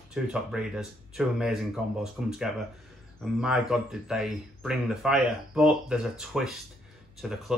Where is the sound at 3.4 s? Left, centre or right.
Centre.